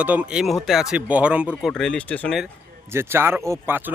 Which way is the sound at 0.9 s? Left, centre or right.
Right.